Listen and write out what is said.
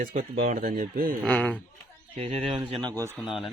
చేసుకొస్తే బాగుంటుందని చెప్పి చేసేదే ఉంది, చిన్న కోసుకుందామని.